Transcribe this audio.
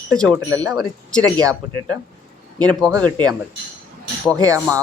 ചുവട്ടിലല്ല, ഒരു ഇച്ചിരി ഗ്യാപ്പ് ഇട്ടിട്ട് ഇങ്ങനെ പുക കിട്ടിയാൽ മതി. പുകയാ മാവ്.